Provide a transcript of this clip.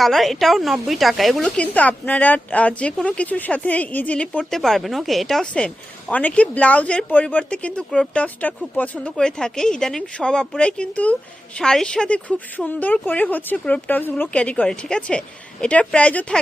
Colour, এটাও 90 টাকা। এগুলো কিন্তু আপনারা যে কোনো কিছুর সাথে ইজিলি পরতে পারবেন। ওকে, এটাও সেম। অনেকে ব্লাউজের পরিবর্তে কিন্তু ক্রপ টপসটা খুব পছন্দ করে থাকে। ইদানিং সব আপুরাই কিন্তু শাড়ির সাথে খুব সুন্দর করে হচ্ছে ক্রপ টপসগুলো ক্যারি করে, ঠিক আছে? এটার প্রাইসও।